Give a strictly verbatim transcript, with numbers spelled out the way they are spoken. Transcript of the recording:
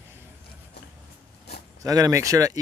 So I'm gonna make sure that